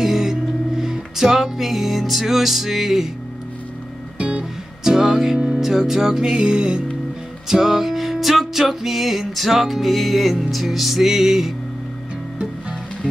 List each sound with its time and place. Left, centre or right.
0.0 s music: centre
4.2 s music: right
4.8 s music: centre